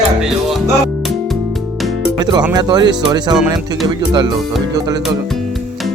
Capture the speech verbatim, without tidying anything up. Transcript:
મિત્રો, અમે તો હરીશ હરીસામાં મને એમ થયું કે વિડીયો ઉતારી લઉં, તો વિડીયો ઉતારી લીધો.